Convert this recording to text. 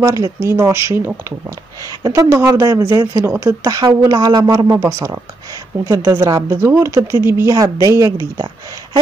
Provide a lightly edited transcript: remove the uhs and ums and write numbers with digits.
ل 22 أكتوبر. انت النهاردة يا ميزان في نقطة تحول على مرمى بصرك، ممكن تزرع بذور تبتدي بيها بداية جديدة.